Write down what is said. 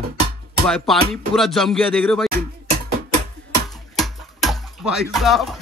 भाई पानी पूरा जम गया, देख रहे हो भाई। भाई साहब।